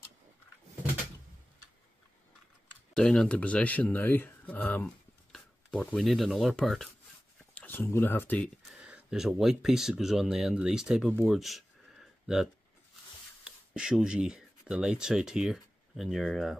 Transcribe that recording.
Down into position now, but we need another part. So I'm going to have to, there's a white piece that goes on the end of these type of boards that shows you the lights out here in your